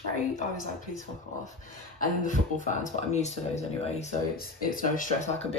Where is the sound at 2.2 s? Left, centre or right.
Left.